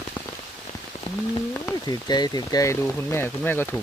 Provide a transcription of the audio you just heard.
ถือใจถือใจดูคุณแม่คุณแม่ก็ถูก